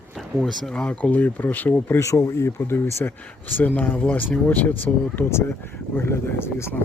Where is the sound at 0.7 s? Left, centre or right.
Left.